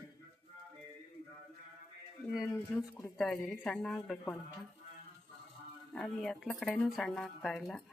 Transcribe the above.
ಇದನ್ನು ಜ್ಯೂಸ್ ಕುಡಿತಾ ಇದ್ದೀನಿ ಸಣ್ಣ ಆಗಬೇಕು ಅಂತ. ಅದು ಎತ್ಲ ಕಡೆನೂ ಸಣ್ಣ ಆಗ್ತಾಯಿಲ್ಲ.